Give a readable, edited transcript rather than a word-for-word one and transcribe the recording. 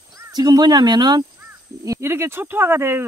지금 뭐냐면은 이렇게 초토화가 될.